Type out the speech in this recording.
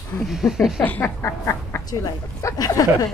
Too late.